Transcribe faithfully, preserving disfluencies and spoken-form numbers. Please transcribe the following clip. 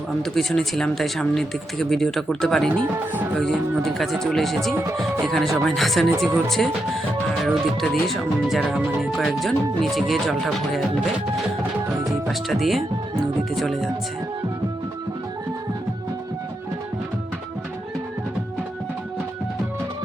আমি তো পিছনে ছিলাম, তাই সামনের দিক থেকে ভিডিওটা করতে পারিনি। ওই যে নদীর কাছে চলে এসেছি, এখানে সবাই নাচানাচি করছে। আর ওদিকটা দিয়ে যারা মানে কয়েকজন নিচে গিয়ে জলটা ভরে আনবে, ওই যে পাশটা দিয়ে নদীতে চলে যাচ্ছে।